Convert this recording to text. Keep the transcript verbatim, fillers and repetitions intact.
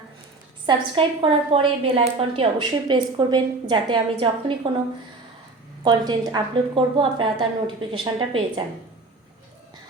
Subscribe করার পরে bell আইকনটি অবশ্যই প্রেস করবেন, যাতে আমি যখনই কোনো কন্টেন্ট আপলোড করব আপনারা তার নোটিফিকেশানটা পেয়ে যান।